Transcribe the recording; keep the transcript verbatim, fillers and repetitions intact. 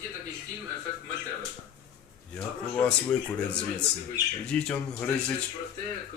Є такий фільм "Ефект метелика". Як вас викурять звідси? Ідіть он гризить. Про те,